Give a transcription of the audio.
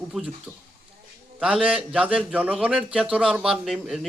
উপযুক্ত। তাহলে যাদের জনগণের চেতনার মান।